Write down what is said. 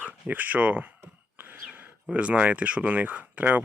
Якщо ви знаєте, що до них треба.